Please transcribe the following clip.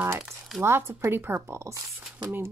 Lots of pretty purples. Let me